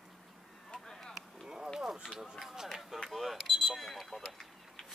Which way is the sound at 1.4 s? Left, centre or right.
Centre.